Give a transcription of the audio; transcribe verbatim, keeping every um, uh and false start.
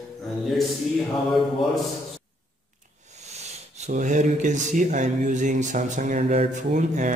Uh, let's see how it works. So here you can see I am using Samsung Android phone. And